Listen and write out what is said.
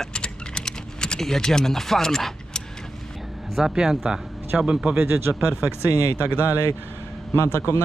I jedziemy na farmę. Zapięta. Chciałbym powiedzieć, że perfekcyjnie i tak dalej. Mam taką